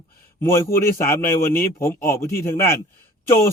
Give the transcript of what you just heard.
มวยคู่ที่ 3 ในวันนี้ผมออกไปที่ทางด้านโจ